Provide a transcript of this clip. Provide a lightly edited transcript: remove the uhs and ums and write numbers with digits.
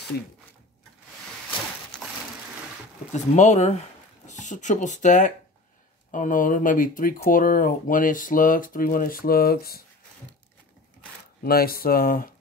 See, with this motor, it's a triple stack. I don't know, there might be 3/4 or 1-inch slugs, 3 1-inch slugs. Nice.